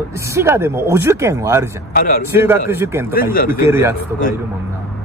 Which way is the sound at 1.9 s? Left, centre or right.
Left.